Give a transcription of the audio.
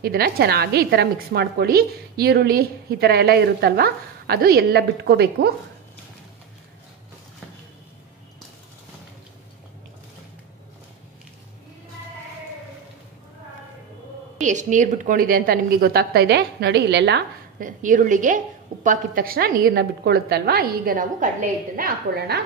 ಇದನ್ನ ಚೆನ್ನಾಗಿ ಈ ಥರ ಮಿಕ್ಸ್ ಮಾಡ್ಕೊಳ್ಳಿ. ಈರುಳ್ಳಿ ಈ ಥರ ಎಲ್ಲ ಇರುತ್ತಲ್ವ, ಅದು ಎಲ್ಲ ಬಿಟ್ಕೋಬೇಕು. ಎಷ್ಟು ನೀರು ಬಿಟ್ಕೊಂಡಿದೆ ಅಂತ ನಿಮಗೆ ಗೊತ್ತಾಗ್ತಾ ಇದೆ ನೋಡಿ. ಇಲ್ಲೆಲ್ಲ ಈರುಳ್ಳಿಗೆ ಉಪ್ಪು ಹಾಕಿದ ತಕ್ಷಣ ನೀರನ್ನ ಬಿಟ್ಕೊಳ್ಳುತ್ತಲ್ವ. ಈಗ ನಾವು ಕಡಲೆ ಹಿಟ್ಟನ್ನ ಹಾಕೊಳ್ಳೋಣ.